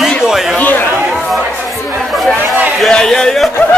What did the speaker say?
B-boy, yo. Yeah.